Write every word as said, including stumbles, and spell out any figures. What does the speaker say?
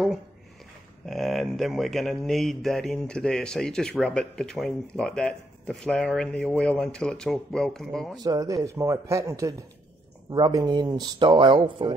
And then we're gonna knead that into there. So you just rub it between like that, the flour and the oil, until it's all well combined. So there's my patented rubbing in style for